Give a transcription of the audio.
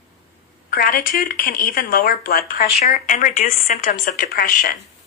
Gratitude can even lower blood pressure and reduce symptoms of depression.